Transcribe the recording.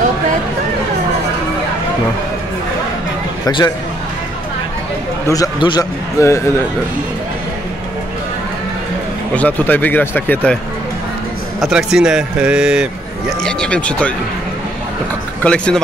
No. Także duża, można tutaj wygrać takie te atrakcyjne, ja nie wiem, czy to kolekcjonowanie.